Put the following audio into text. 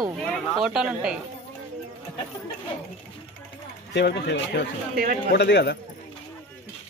ఫోటోలు ఉంటాయి. ఫోటో కదా.